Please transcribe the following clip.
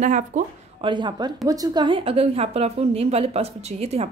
है आपको और यहाँ पर हो चुका है। अगर यहाँ पर आपको नेम वाले पासवर्ड चाहिए तो यहाँ।